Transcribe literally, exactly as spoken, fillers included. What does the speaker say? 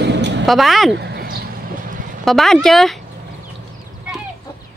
พ่อบ้าน พ่อบ้านเจอ